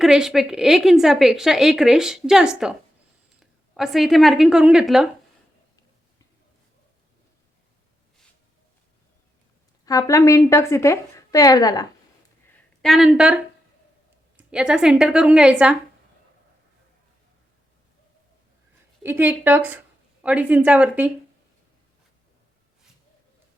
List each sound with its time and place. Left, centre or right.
0.0 s a woman's voice: centre
9.8 s a woman's voice: centre
12.5 s a sound: centre
14.3 s a woman's voice: centre
19.0 s a woman's voice: centre